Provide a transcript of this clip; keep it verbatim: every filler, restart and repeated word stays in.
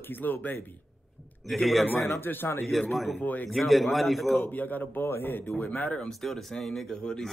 He's little baby. You get what Yeah, he get I'm saying? money. I'm just trying to He get use people money. for example. You get money I got the for Kobe. I got a bald head. Do it matter? I'm still the same nigga hoodie.